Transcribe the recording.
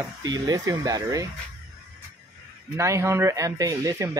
The lithium battery, 900 amp lithium.